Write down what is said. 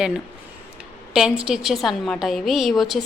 10 stitches అనమాట ఇవి. వచ్చేసి.